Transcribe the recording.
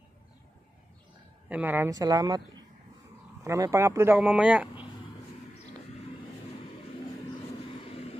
Ay, maraming salamat. Para may pang-upload ako mamaya.